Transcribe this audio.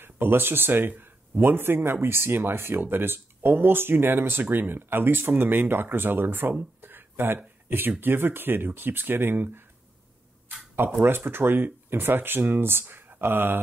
But let's just say one thing that we see in my field that is almost unanimous agreement, at least from the main doctors I learned from, that if you give a kid who keeps getting upper respiratory infections,